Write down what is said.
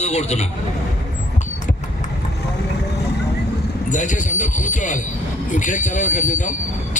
కోరుతున్నా. దయచేసి అందరూ కూర్చోవాలి. కేక్ తర్వాత కట్ చేద్దాం.